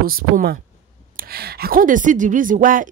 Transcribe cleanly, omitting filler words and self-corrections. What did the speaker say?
Postpone am. I come dey see the reason why.